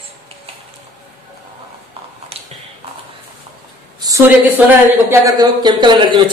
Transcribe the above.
सूर्य की solar energy को क्या करते हो, केमिकल एनर्जी में।